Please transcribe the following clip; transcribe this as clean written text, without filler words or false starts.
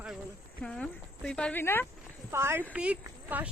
হ্যাঁ, তুই পারবি না? Per pick.